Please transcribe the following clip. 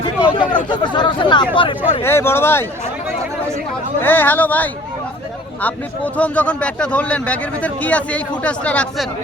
এই বড় ভাই, এই হ্যালো ভাই, আপনি প্রথম যখন ব্যাগটা ধরলেন, ব্যাগের ভিতর কি আছে এই ফুটেজটা রাখছেন?